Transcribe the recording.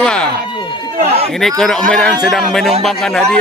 Ini Kodok Medan sedang menumbangkan hadiah.